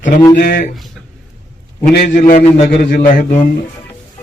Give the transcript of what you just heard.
खरं म्हणजे पुणे जिल्हा आणि नगर जिल्हा हे दोन.